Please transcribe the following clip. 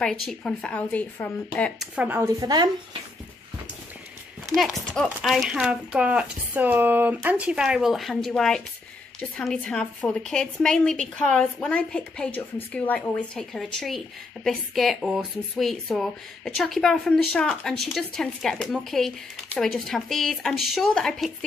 Buy a cheap one for Aldi from Aldi for them. Next up, I have got some antiviral Handiwipes, just handy to have for the kids, mainly because when I pick Paige up from school, I always take her a treat, a biscuit or some sweets or a chocky bar from the shop, and she just tends to get a bit mucky, so I just have these. I'm sure that I picked